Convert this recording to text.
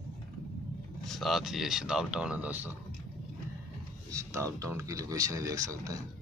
साथ ही ये शदाब टाउन है दोस्तों, शदाब टाउन की लोकेशन ही देख सकते हैं।